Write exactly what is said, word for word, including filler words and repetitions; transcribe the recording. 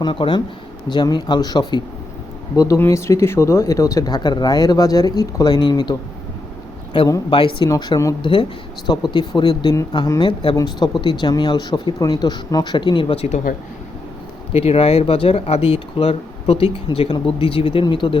করেন জামি আল শফি। বধ্যভূমি স্মৃতিসৌধ, এটা হচ্ছে ঢাকার রায়ের বাজার ইটখোলায় নির্মিত এবং বাইশটি নকশার মধ্যে স্থপতি ফরিদউদ্দিন আহমেদ এবং স্থপতি জামি আল শফি প্রণীত নকশাটি নির্বাচিত হয়। এটি রায়ের বাজার আদি ইটখোলার প্রতীক, যেখানে বুদ্ধিজীবীদের মৃতদেহ।